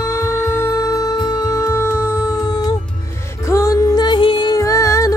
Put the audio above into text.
こんな日は。